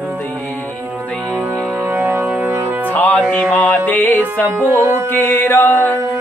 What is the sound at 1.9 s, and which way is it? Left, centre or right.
Music, right.